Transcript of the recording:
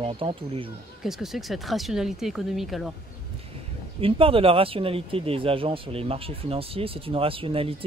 L'entend tous les jours. Qu'est-ce que c'est que cette rationalité économique alors? Une part de la rationalité des agents sur les marchés financiers, c'est une rationalité